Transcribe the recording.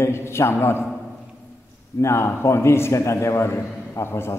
Ce am luat ne-a convins că, într-adevăr, a fost.